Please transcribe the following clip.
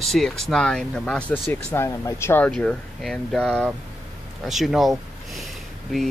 CX-9, the Mazda CX-9 and my Charger, and as you know, the